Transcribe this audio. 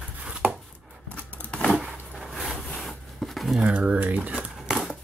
All right.